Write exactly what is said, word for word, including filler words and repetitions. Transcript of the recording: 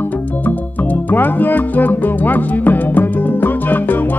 Gwazie Ochendo nwa Chinemelu. Ochendo nwa.